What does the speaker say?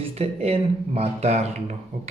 En matarlo.